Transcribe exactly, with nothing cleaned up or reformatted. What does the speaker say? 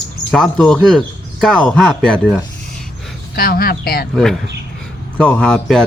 สามตัวคือเก้าห้าแปดเลย เก้าห้าแปด เออเก้าห้าแปด